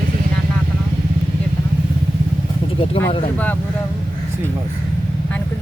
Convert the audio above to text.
సీనన్న అతను, ఇతను. కొంచెం గట్టిగా మాట్లాడండి. బాబురావు. శ్రీనివాస్. అనుకులు.